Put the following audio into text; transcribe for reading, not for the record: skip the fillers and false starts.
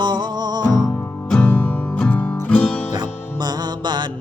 กลับมาบ้าน